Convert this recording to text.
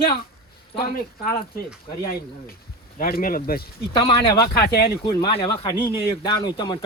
ક્યાં? તો અમે કાળા જ છે ઘરે આવીને હવે રાડ મેલો જ બસ. ઈ તમાને વખા છે, એની કોઈ માને વખા નહીં ને એક દાનો તમને.